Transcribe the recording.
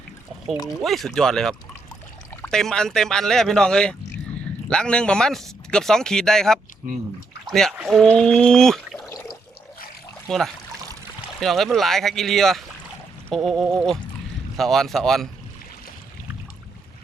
โอ้โหสุดยอดเลยครับ เต็มอันเต็มอันเลยอะพี่น้องเอ้ยหลังหนึ่งประมาณเกือบ2 ขีดได้ครับ เนี่ยโอ้นู่นน่ะพี่น้องเอ้ยมันหลายครับกิรีวะโอ้โอ้โอ้โอ้โอ้สะออนสะออน